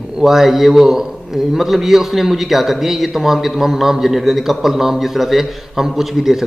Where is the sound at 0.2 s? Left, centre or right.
Centre.